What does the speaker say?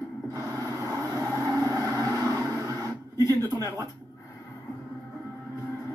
Ils viennent de tourner à droite.